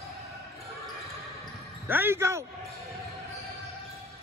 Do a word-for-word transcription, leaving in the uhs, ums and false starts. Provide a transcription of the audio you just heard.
There you go.